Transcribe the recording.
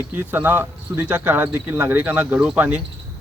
की सणासुदीच्या काळात देखील नागरिकांना गढूळ पाणी.